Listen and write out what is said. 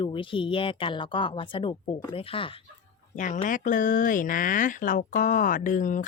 ดูวิธีแยกกันแล้วก็วัสดุปลูกด้วยค่ะ อย่างแรกเลยนะ เราก็ดึง